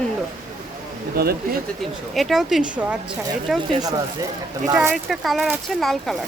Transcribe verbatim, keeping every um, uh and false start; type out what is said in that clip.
সুন্দর। এটাও তিনশো। আচ্ছা, এটাও তিনশো। এটা আরেকটা কালার আছে, লাল কালার।